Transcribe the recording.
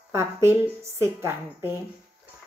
Papel secante.